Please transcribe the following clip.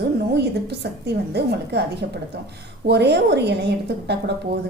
நோய் எதிர்ப்பு சக்தி வந்து உங்களுக்கு அதிகப்படுத்தும். ஒரே ஒரு இலையை எடுத்துக்கிட்டால் கூட போதும்.